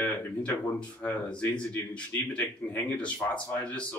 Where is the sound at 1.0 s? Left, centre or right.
Centre.